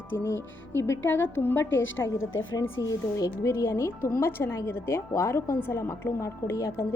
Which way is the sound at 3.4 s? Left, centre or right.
Left.